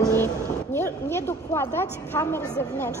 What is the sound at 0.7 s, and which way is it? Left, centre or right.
A woman's voice, centre.